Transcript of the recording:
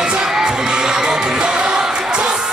작품이라고 불러.